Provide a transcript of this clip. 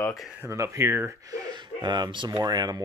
And then up here, some more animals.